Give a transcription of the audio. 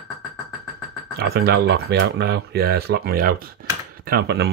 I think that'll lock me out now. Yeah, it's locked me out. Can't put no